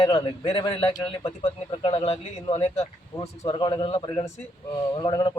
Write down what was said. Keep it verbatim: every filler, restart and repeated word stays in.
ಬೇರೆ ಬೇರೆ ಇಲಾಖೆಗಳಲ್ಲಿ ಪತಿ ಪತ್ನಿ ಪ್ರಕರಣಗಳಾಗಲಿ, ಇನ್ನೂ ಅನೇಕ ರೂಲ್ ಸಿಕ್ಸ್ ವರ್ಗಾವಣೆಗಳನ್ನ ಪರಿಗಣಿಸಿ ಆ, ವರ್ಗಾವಣೆಗಳನ್ನ.